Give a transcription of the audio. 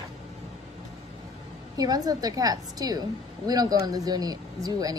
He runs with their cats, too. We don't go in the zoo.